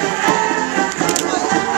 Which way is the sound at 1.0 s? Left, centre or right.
Centre.